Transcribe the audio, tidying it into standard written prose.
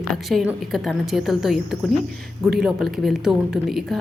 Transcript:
అక్షయ్ను ఇక తన చేతులతో ఎత్తుకుని గుడి లోపలికి వెళ్తూ ఉంటుంది. ఇక.